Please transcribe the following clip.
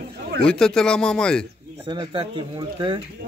Uită-te la mama ei. Sănătate multă.